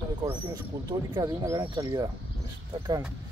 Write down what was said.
Una decoración escultórica de una gran calidad. Destacan